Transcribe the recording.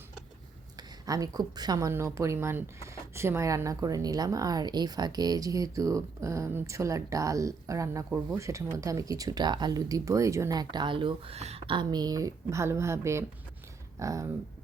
আমি খুব সামান্য পরিমাণ সেমাই রান্না করে নিলাম। আর এই ফাঁকে যেহেতু ছোলার ডাল রান্না করব, সেটার মধ্যে আমি কিছুটা আলু দিব। এই জন্য একটা আলু আমি ভালোভাবে